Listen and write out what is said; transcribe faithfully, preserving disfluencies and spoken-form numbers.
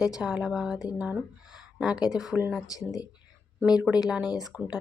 చాలా బాగా తిన్నాను. నాకైతే ఫుల్ నచ్చింది. మీరు కూడా ఇలానే చేసుకుంటారు.